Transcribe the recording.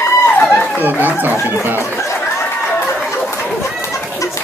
What the fuck I'm talking about.